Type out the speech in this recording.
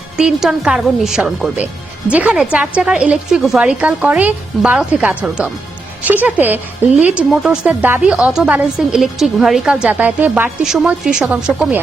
3 ton carbon নিঃসরণ করবে, যেখানে চার চাকার ইলেকট্রিক ভেহিকল করে 12 থেকে 18 টন। সেই সাথে লিড মোটরসের দাবি, auto balancing electric vehicle যাতায়াতে বাড়তি সময় 30% কমিয়ে।